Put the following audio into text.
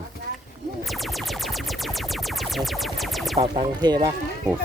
กระเป๋าตังค์เท่ปะ โอ้